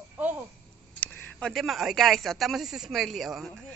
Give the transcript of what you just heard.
Oh. O, di ma, oy guys, oh, tama si Sis Merly, oh.